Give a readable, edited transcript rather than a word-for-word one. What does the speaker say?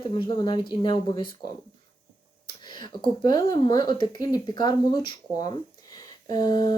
Можливо, навіть і не обов'язково. Купили ми отакий ліпікар молочко.